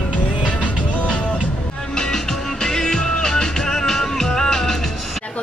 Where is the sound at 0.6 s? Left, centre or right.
Left.